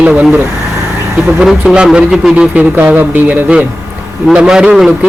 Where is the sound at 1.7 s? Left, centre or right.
Centre.